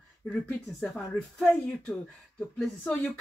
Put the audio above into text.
He repeats himself and refer you to places. So you